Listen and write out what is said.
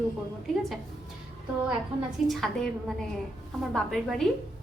করবো, ঠিক আছে? তো এখন আছি ছাদে, মানে আমার বাপের বাড়ি।